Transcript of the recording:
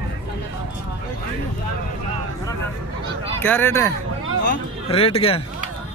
क्या रेट है? रेट क्या है?